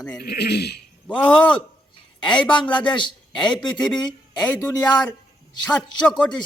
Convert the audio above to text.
বহুত এই বাংলাদেশ, এই পৃথিবী, এই দুনিয়ার 700 কোটি।